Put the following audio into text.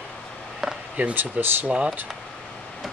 into the slot.